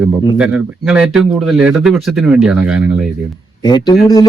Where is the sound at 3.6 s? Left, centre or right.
Centre.